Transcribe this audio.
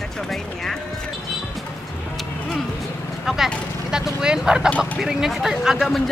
Kita cobain ya. Oke, kita tungguin martabak piringnya, kita agak menjauh.